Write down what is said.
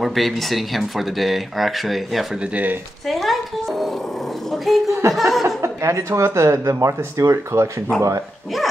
We're babysitting him for the day, or actually, yeah, for the day. Say hi, Coop. Okay, Coop. Andrew told me about the Martha Stewart collection he bought. Yeah.